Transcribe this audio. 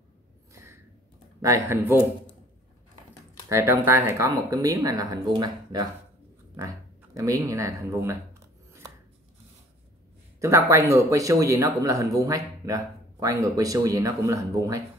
Đây, hình vuông. Thầy trong tay thầy có một cái miếng này là hình vuông này, được. Này, cái miếng như này là hình vuông này. Chúng ta quay ngược quay xuôi gì nó cũng là hình vuông hết, được. Quay ngược quay xuôi gì nó cũng là hình vuông hết.